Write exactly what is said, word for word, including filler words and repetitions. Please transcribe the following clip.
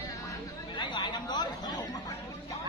Lấy lại năm đứa.